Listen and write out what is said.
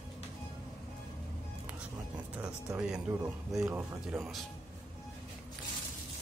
Está bien duro, de ahí lo retiramos.